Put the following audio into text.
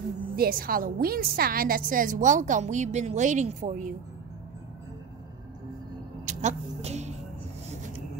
This Halloween sign that says, "Welcome, we've been waiting for you." Okay.